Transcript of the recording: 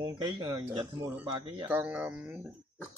Mua ký vịt mua được 3 ký. Con.